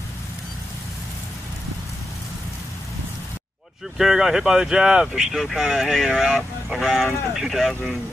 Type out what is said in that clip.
One troop carrier got hit by the Jav. They're still kind of hanging around the 2,000.